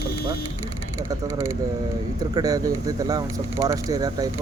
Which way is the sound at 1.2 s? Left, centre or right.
Centre.